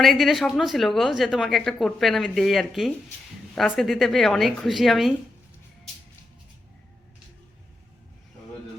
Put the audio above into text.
অনেক দিনের স্বপ্ন ছিল গো যে তোমাকে একটা কোট প্যান্ট আমি দেই আর কি, তো আজকে দিতে পেরে অনেক খুশি আমি।